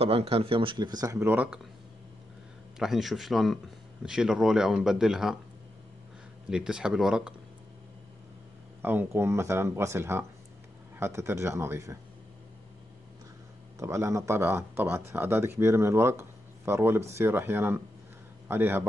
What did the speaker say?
طبعا كان فيها مشكلة في سحب الورق، راح نشوف شلون نشيل الرولة أو نبدلها اللي بتسحب الورق، أو نقوم مثلا بغسلها حتى ترجع نظيفة. طبعا لأن الطابعة طبعت أعداد كبيرة من الورق، فالرولة بتصير أحيانا عليها.